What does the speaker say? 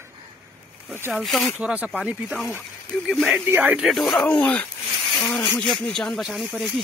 तो चलता हूँ, थोड़ा सा पानी पीता हूँ क्योंकि मैं डिहाइड्रेट हो रहा हूँ और मुझे अपनी जान बचानी पड़ेगी।